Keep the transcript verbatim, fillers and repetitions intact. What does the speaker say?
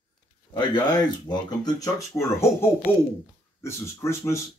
Hi guys, welcome to Chuck's Corner. Ho, ho, ho! This is Christmas.